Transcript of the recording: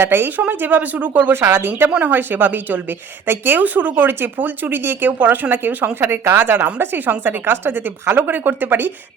এই সময় যেভাবে শুরু করব সারা দিনটা মনে হয় সেভাবেই চলবে। তাই কেউ শুরু করেছে ফুল চুড়ি দিয়ে, কেউ পড়াশোনা, কেউ সংসারের কাজ, আর আমরা সেই সংসারের কাজটা যাতে ভালো করে করতে পারি।